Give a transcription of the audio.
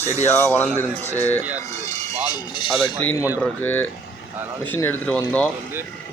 செடியாக வளர்ந்துருந்துச்சு. அதை க்ளீன் பண்ணுறதுக்கு மிஷின் எடுத்துகிட்டு வந்தோம்.